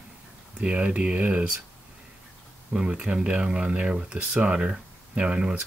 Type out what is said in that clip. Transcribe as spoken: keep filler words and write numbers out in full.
The idea is when we come down on there with the solder, now I know it's